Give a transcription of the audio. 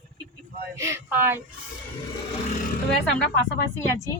High. তো ব্যাস আমরা পাশাপাশি আছি।